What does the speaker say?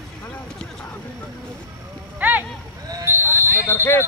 La tarjeta.